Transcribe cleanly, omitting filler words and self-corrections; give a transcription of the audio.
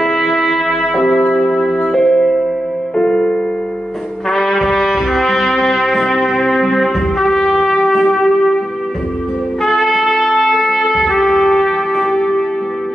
(no speech)